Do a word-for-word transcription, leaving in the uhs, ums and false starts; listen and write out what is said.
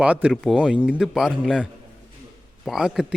பார்த்துருப்போம். இங்கேருந்து பாருங்களேன், பார்க்கறதுக்கு.